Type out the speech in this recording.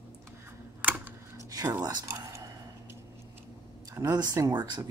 Let's try the last one. I know this thing works. I've